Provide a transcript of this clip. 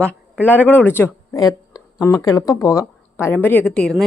വാ, പിള്ളേരെ കൂടെ വിളിച്ചോ, നമുക്ക് എളുപ്പം പോകാം. പഴംപൊരിയൊക്കെ തീർന്ന.